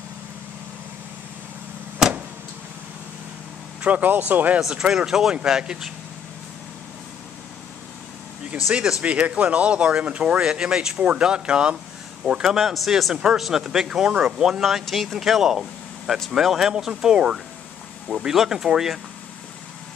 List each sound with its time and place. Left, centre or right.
2.0 s vehicle: centre
3.8 s speech: right
4.6 s speech: centre
9.0 s speech: right
12.3 s speech: centre
13.1 s speech: centre